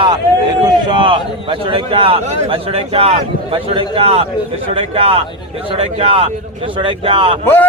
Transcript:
2100, 2200 টাকা, 2200 টাকা, 2200 টাকা, 150 টাকা, 150 টাকা, 150 টাকা।